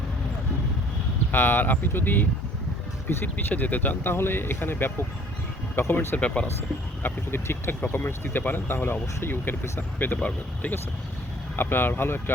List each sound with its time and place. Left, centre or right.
1.3 s speech: left
3.3 s speech: left
6.1 s speech: left
7.0 s speech: left